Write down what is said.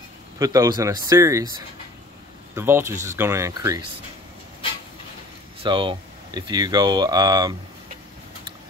Put those in a series, the voltage is going to increase. So if you go